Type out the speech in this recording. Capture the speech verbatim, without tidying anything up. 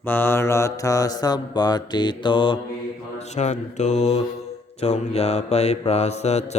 มารัฐสัมปติโต ชันตุ จงอย่าไปปราศ